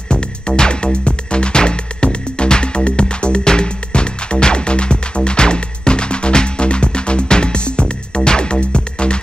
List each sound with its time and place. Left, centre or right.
0.1 s music: left